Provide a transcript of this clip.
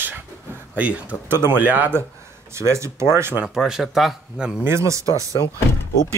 Aí, tá toda molhada. Se tivesse de Porsche, mano, a Porsche já tá na mesma situação ou pior.